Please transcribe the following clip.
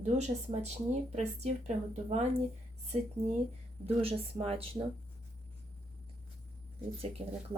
Дуже смачні, прості в приготуванні, ситні, дуже смачно. Дивіться, які вони класні.